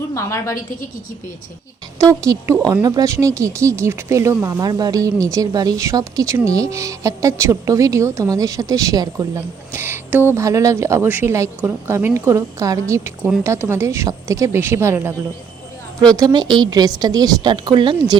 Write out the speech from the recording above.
মামার বাড়ি থেকে কি কি পেয়েছে। তো কিট্টু অন্নপ্রাশনে কী কী গিফট পেলো, মামার বাড়ি, নিজের বাড়ি, সব কিছু নিয়ে একটা ছোট্ট ভিডিও তোমাদের সাথে শেয়ার করলাম। তো ভালো লাগলে অবশ্যই লাইক করো, কমেন্ট করো কার গিফট কোনটা তোমাদের সবথেকে বেশি ভালো লাগলো। প্রথমে এই ড্রেসটা দিয়ে স্টার্ট করলাম।